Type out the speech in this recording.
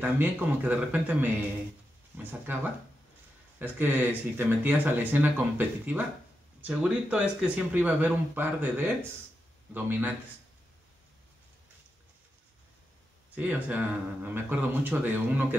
También como que de repente me sacaba, es que si te metías a la escena competitiva, segurito es que siempre iba a haber un par de decks dominantes. Sí, o sea, me acuerdo mucho de uno que